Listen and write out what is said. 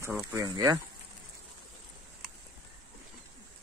Chalok yang ya.